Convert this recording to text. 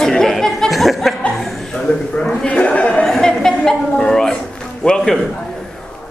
Too bad. Don't look afraid. All right. Welcome.